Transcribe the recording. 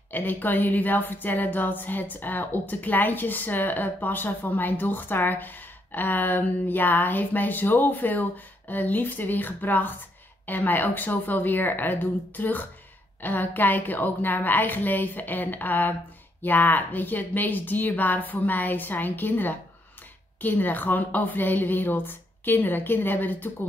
En ik kan jullie wel vertellen dat het op de kleintjes passen van mijn dochter, ja, heeft mij zoveel liefde weer gebracht. En mij ook zoveel weer doen terugkijken ook naar mijn eigen leven. En ja, weet je, het meest dierbare voor mij zijn kinderen. Kinderen, gewoon over de hele wereld. Kinderen hebben de toekomst.